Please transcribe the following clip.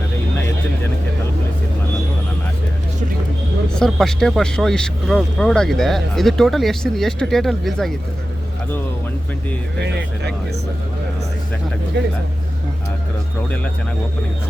ಇದೆ. ಇನ್ನೂ ಹೆಚ್ಚಿನ ಜನಕ್ಕೆ ತಲುಪಲಿ ಸಿನಿಮಾ ಅನ್ನೋದು ನನ್ನ ಆಶಯ. Sir, first day first show ಇಷ್ಟು ಕ್ರೌಡ್ ಆಗಿದೆ. ಇದು ಟೋಟಲ್ ಎಷ್ಟು ಥಿಯೇಟರ್ ರಿಲೀಸ್ ಆಗಿತ್ತು? ಅದು 120 ಥಿಯೇಟರ್ಸ್ ಏನೋ ಇರಬೇಕು, ಎಕ್ಸಾಕ್ಟಾಗಿ ಗೊತ್ತಿಲ್ಲ. ಕ್ರೌಡ್ ಎಲ್ಲ ಚೆನ್ನಾಗಿ ಓಪನಿಂಗ್.